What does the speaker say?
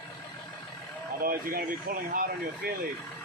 Otherwise you're going to be pulling hard on your fairlead.